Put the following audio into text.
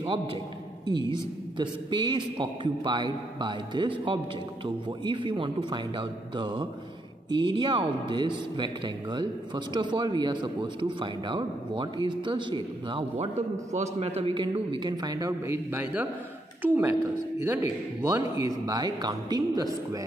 Object is the space occupied by this object. So if we want to find out the area of this rectangle, first of all we are supposed to find out what is the shape. Now what the first method we can do, we can find out it by the two methods, isn't it? One is by counting the square.